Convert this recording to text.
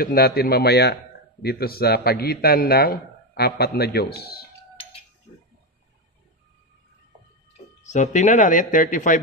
Natin mamaya dito sa pagitan ng apat na jaws. So tingnan natin, 35.